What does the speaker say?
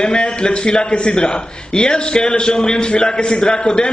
לתפילה כסדרה. יש כאלה שאומרים תפילה כסדרה קודמת.